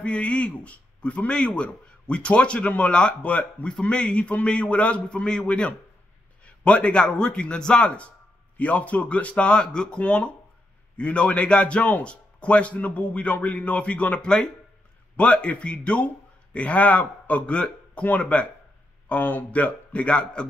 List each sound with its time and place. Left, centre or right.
0.0 s speech: left
9.5 s speech: centre